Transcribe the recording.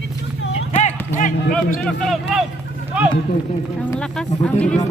Ang lakas, ang bilis.